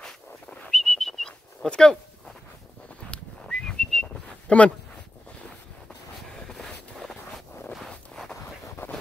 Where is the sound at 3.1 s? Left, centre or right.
Centre.